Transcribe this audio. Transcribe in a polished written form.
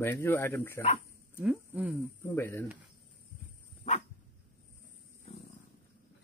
北人就爱这么吃啊。嗯嗯，东北人。